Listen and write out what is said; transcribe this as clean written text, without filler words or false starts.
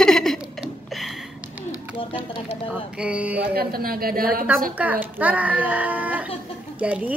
Keluarkan tenaga dalam. Oke. Keluarkan tenaga dalam Tinggal kita buka. Sekuat-kuatnya. Tara. Jadi